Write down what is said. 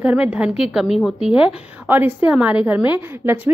घर में धन की कमी होती है और इससे हमारे घर में लक्ष्मी।